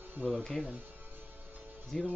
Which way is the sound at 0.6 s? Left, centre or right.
Right.